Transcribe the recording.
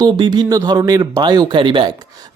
বিভিন্ন ধরনের bio carry bag.